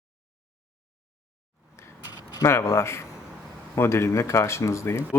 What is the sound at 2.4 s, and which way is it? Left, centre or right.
Speech, left.